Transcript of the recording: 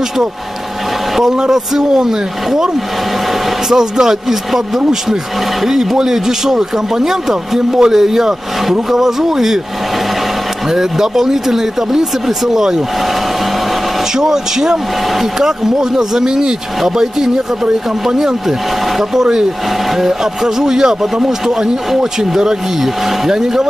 Что полнорационный корм создать из подручных и более дешевых компонентов, тем более я руковожу и дополнительные таблицы присылаю, чем и как можно заменить, обойти некоторые компоненты, которые обхожу я, потому что они очень дорогие. Я не говорю.